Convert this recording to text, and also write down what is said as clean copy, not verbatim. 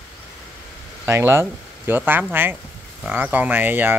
Tàn lớn, chữa 8 tháng. Đó, con này giờ.